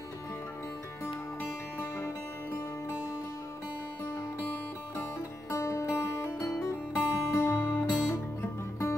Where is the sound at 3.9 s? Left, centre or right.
Left.